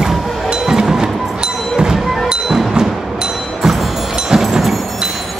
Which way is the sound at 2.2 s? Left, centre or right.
Centre.